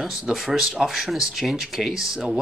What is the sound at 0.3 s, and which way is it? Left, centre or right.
Speech, centre.